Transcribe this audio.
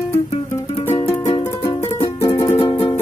(no speech)